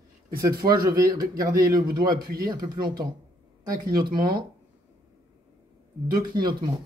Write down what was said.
Et cette fois, je vais garder le doigt appuyé un peu plus longtemps. Un clignotement, deux clignotements.